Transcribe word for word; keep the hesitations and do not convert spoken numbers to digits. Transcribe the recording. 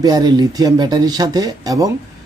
অ্যাম্পিয়ারের লিথিয়াম ব্যাটারির সাথে এবং।